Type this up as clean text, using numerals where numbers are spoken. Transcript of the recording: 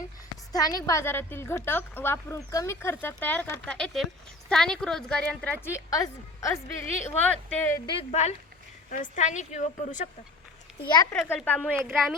स्थानिक बाजारातील घटक वापरून कमी खर्चात तयार करता येते. स्थानिक रोजगार, यंत्राची असेंब्ली व ते देखभाल स्थानिक युवक करू शकतात. या प्रकल्पामुळे ग्रामीण.